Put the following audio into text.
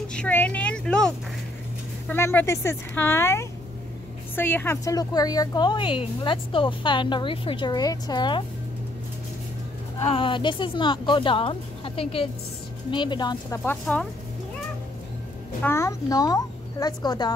Training. Look, remember this is high, so you have to look where you're going. Let's go find the refrigerator. This is not go down. I think it's maybe down to the bottom. Yeah. No, let's go down.